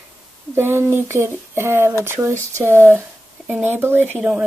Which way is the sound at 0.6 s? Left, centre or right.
Right.